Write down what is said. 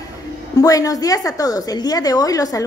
Buenos días a todos. El día de hoy los alumnos.